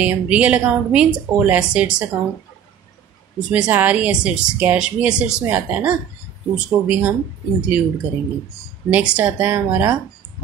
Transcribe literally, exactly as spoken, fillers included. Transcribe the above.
Real account means all assets account, उसमें सारी assets, cash भी एसेट्स में आता है ना, तो उसको भी हम इंक्लूड करेंगे। नेक्स्ट आता है हमारा।